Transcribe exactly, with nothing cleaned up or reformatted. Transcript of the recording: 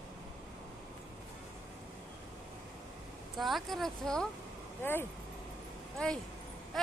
का करत हो? ए ए।